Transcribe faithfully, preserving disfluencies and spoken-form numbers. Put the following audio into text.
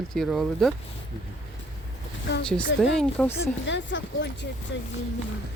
Асфальтировали, да? Чистенько все. Когда закончится зима?